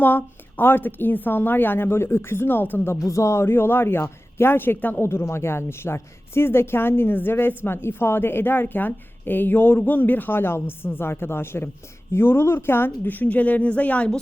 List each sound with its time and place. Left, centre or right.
0.0 s a woman's voice: left
3.0 s a woman's voice: left
5.0 s a woman's voice: left; by 14.2 s centre